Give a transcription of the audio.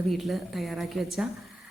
വീട്ടിൽ തയ്യാറാക്കി വെച്ച.